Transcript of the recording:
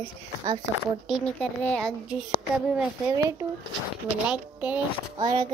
आप सपोर्ट ही नहीं कर रहे। अब जिसका भी मैं फेवरेट हूँ वो लाइक करें और अगर।